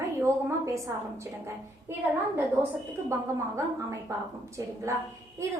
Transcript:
யோகமாக பேச ஆரம்பிச்சிடுங்க. இதெல்லாம் இந்த தோஷத்துக்கு பங்கமாக அமைப்பாகும். சரிங்களா? இது.